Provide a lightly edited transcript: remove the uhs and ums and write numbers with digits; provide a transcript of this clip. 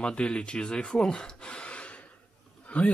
Модели через iPhone. Ну и